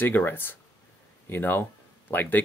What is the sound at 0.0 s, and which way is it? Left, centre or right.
Speech, left.